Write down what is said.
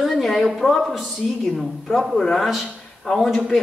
Kanya é o próprio signo, o próprio Rashi, aonde o